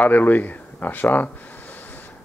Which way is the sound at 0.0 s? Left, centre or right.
Left.